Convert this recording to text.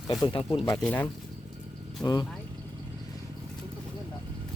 ไปเบิ่งทางพุ่นบัดนี้นั้น